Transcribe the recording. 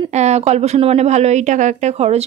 Call বসানো মানে ভালোই টাকা একটা খরচ।